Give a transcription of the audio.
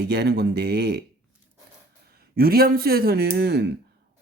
얘기하는 건데, 유리함수에서는